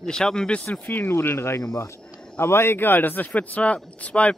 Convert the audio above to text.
Ich habe ein bisschen viel Nudeln reingemacht. Aber egal, das ist für zwei.